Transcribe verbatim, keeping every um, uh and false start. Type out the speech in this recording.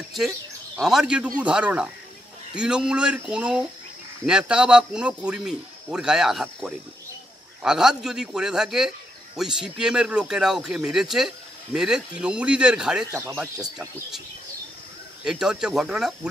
যাচ্ছে। আমার যেটুকু ধারণা, তৃণমূলের কোনো নেতা বা কোনো কর্মী ওর গায়ে আঘাত করেনি। আঘাত যদি করে থাকে, ওই সিপিএমের লোকেরা ওকে মেরেছে, মেরে তৃণমূলীদের ঘাড়ে চাপাবার চেষ্টা করছে। এটা হচ্ছে ঘটনা।